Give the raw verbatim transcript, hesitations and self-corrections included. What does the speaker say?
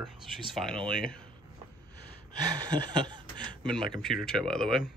So she's finally... I'm in my computer chair, by the way.